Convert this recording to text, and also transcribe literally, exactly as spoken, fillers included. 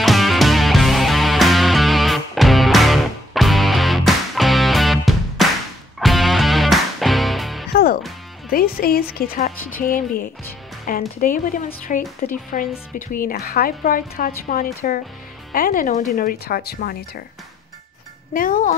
Hello, this is KeyTouch G M B H, and today we demonstrate the difference between a high-bright touch monitor and an ordinary touch monitor. Now